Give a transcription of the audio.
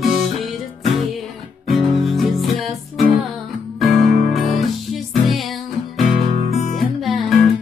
Shed a tear just as long as you stand, stand by.